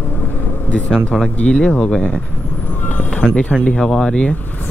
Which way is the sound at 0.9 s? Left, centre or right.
Centre.